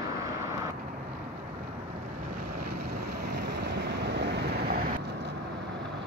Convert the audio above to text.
(no speech)